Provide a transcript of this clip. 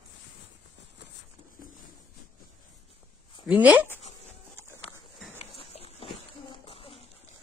Vine?